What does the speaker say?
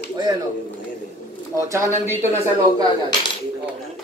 O yan o. O, tsaka nandito na sa loob kagad. O.